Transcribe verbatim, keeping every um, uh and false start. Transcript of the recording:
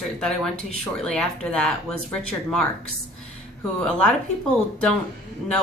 That I went to shortly after that was Richard Marx, who a lot of people don't know.